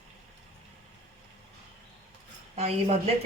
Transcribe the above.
ಈ ಮೊದಲೇ.